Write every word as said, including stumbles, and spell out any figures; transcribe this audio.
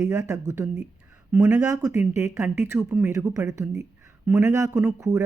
తగ్గుతుంది. మునగాకు తింటే కంటి చూపు మెరుగుపడుతుంది. మునగాకును కూర.